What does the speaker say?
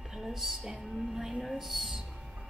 Plus and minus.